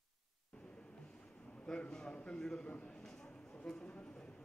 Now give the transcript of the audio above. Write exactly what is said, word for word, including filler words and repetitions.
సరే, మన అరపల్లి లీడర్ రండి. సర్పంచ్.